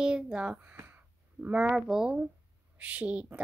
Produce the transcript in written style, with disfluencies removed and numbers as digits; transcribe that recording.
The marble she.